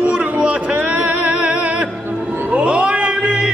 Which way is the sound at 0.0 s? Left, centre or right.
Right.